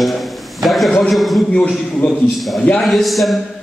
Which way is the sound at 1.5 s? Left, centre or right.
Centre.